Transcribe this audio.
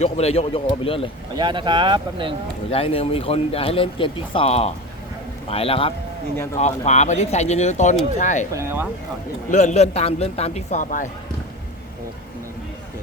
ยกไปเลยยกยกออกไปเลื่อนเลย ขออนุญาตนะครับแป๊บหนึง หัวใจหนึ่งมีคนจะให้เล่นเกมจิ๊กซอว์ไปแล้วครับ ยืนยันตัว ออกขวาไปที่แทนยืนยันตัวตนใช่ เป็นยังไงวะอ้าว เลื่อนเลื่อนตามเลื่อนตามจิ๊กซอว์ไป 6 1 7